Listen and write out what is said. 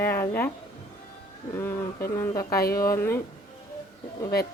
ഇല, പിന്നെന്താ കയ്യോന്നി.